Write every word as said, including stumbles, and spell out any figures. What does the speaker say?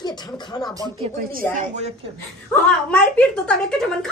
के ठाम खाना बनतै बुझलियै? हां मारि पीट तो तब एके ठमन।